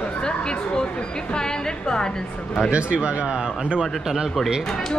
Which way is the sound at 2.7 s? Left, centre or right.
Right.